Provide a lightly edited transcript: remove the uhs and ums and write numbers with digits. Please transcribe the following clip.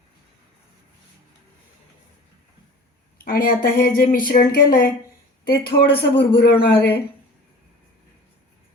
आणि आता हे जे मिश्रण केलं आहे ते थोडंसं भुरभुरवणार आहे.